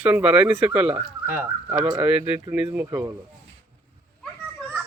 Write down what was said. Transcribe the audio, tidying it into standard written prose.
বাড়াই নিছে কয়লা? হ্যাঁ। আবার এটা একটু নিজ মুখে বলো।